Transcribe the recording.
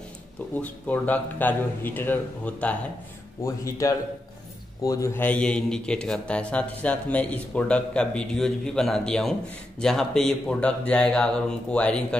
तो उस प्रोडक्ट का जो हीटर होता है वो हीटर को जो है ये इंडिकेट करता है। साथ ही साथ मैं इस प्रोडक्ट का वीडियोज भी बना दिया हूँ, जहाँ पे ये प्रोडक्ट जाएगा अगर उनको वायरिंग।